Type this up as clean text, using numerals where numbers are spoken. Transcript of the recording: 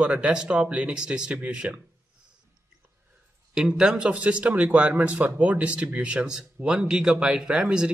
For a desktop Linux distribution. In terms of system requirements for both distributions, 1 GB RAM is